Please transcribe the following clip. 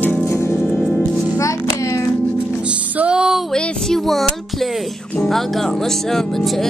Right there. So if you wanna play, I got my cemetery.